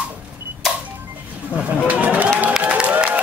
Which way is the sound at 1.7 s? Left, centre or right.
Right.